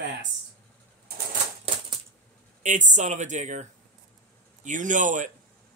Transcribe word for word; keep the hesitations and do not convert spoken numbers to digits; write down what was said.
Fast. It's Son of a Digger. You know it.